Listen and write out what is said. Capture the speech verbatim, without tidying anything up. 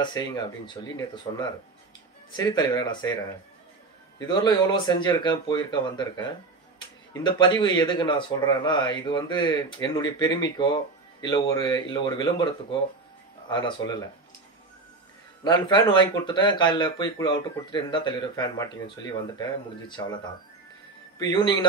செய்யுங்க அப்படின்னு சொல்லி நேற்று சொன்னார். சரி தலைவரே, நான் செய்கிறேன். இதுவரையிலும் எவ்வளோ செஞ்சுருக்கேன், போயிருக்கேன், வந்திருக்கேன். இந்த பதிவு எதுக்கு நான் சொல்கிறேன்னா, இது வந்து என்னுடைய பெருமைக்கோ இல்லை ஒரு இல்லை ஒரு விளம்பரத்துக்கோ நான் சொல்லலை. நான் ஃபேன் வாங்கி கொடுத்துட்டேன். காலையில் போய் அவர்கிட்ட கொடுத்துட்டு இருந்தால் தலைவர் ஃபேன் மாட்டிங்கன்னு சொல்லி வந்துட்டேன். முடிஞ்சிச்சு, அவ்வளோதான். இப்போ ஈவினிங்.